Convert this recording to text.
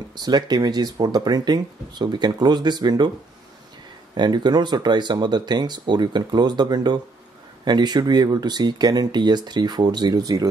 Select images for the printing. So we can close this window, and you can also try some other things, or you can close the window, and you should be able to see Canon TS3400.